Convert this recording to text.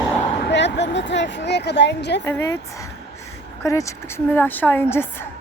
Birazdan da ta şuraya kadar ineceğiz. Evet. Yukarıya çıktık, şimdi de aşağı ineceğiz.